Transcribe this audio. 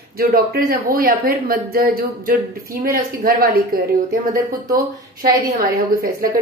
जो डॉक्टर्स हैं वो या फिर जो फीमेल है उसके घर वाले कर रहे होते हैं, मदर खुद तो शायद ही हमारे यहाँ कोई फैसला।